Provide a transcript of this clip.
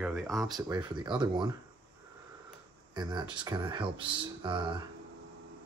Go the opposite way for the other one, and that just kind of helps.